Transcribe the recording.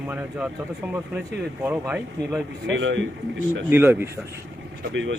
মানে যত সম্ভব শুনেছি ওই বড় ভাই নিলয় বিশ্বাস। নিলয় বিশ্বাস। নিলয় বিশ্বাস। 26 বছর।